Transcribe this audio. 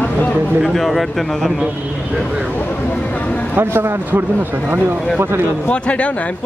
त्यो अगाडि त नजाउँ न। अलि तपाईँ अलिक छोडिदिनुहोस् न, अलि पछाडि। पछाडि आउन हामी।